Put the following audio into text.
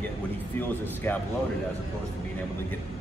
Get what he feels is scap loaded as opposed to being able to get